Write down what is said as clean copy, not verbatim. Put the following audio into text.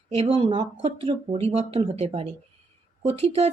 এবং নক্ষত্র পরিবর্তন হতে পারে। কথিত।